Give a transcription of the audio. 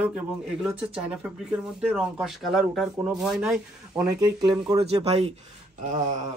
এবং এগুলো হচ্ছে চায়না ফেব্রিকের মধ্যে, রং কস কালার ওঠার কোনো ভয় নাই। অনেকেই ক্লেম করে যে ভাই।